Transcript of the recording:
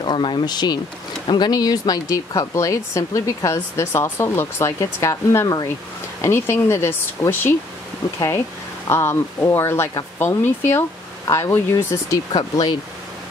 Or my machine. I'm going to use my deep cut blade simply because this also looks like it's got memory. Anything that is squishy, okay, or like a foamy feel, I will use this deep cut blade.